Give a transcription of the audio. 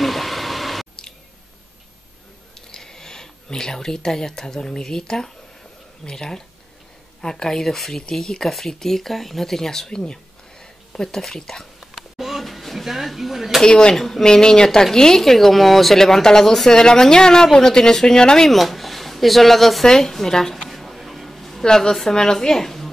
Mira. Mi Laurita ya está dormidita. Mirad, ha caído fritica, fritica y no tenía sueño. Pues está frita. Y bueno, mi niño está aquí, que como se levanta a las 12 de la mañana, pues no tiene sueño ahora mismo. Y son las 12, mirad, las 12 menos 10.